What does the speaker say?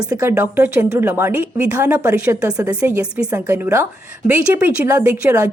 ಶಾಸಕ ಡಾಕ್ಟರ್ ಚಂದ್ರು ಲಮಾಣಿ, ವಿಧಾನ ಪರಿಷತ್ ಸದಸ್ಯ ಎಸ್ವಿ ಸಂಕನೂರ, ಬಿಜೆಪಿ ಜಿಲ್ಲಾಧ್ಯಕ್ಷ.